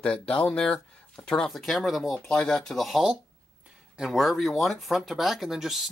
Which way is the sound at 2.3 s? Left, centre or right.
Centre.